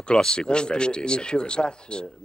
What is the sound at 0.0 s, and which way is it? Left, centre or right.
Speech, left.